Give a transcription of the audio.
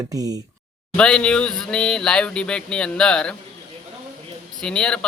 હતી. ભાઈ ન્યૂઝની લાઈવ ડિબેટની અંદર સિનિયર.